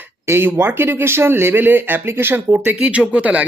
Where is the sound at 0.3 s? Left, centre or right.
Right.